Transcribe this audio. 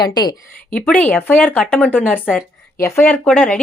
అంటే ఇప్పుడే FIR కట్టమంటున్నారు sir. FIR కూడా రెడీ.